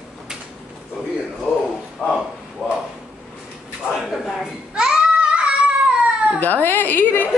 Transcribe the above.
So he in the hole. Oh, wow. Go ahead, eat it.